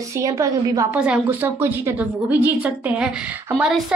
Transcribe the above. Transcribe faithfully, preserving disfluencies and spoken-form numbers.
C M पंक भी वापस आए, उनको सबको जीते तो वो भी जीत सकते हैं। हमारे।